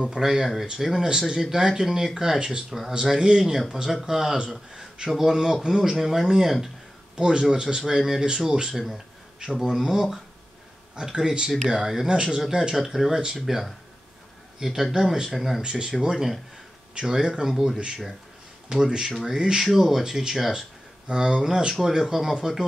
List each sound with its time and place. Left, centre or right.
0.1 s speech: centre
3.3 s speech: centre
4.7 s a sound: centre
5.2 s speech: centre
7.2 s speech: centre
13.2 s speech: right
14.6 s speech: centre
15.6 s speech: right
21.1 s speech: centre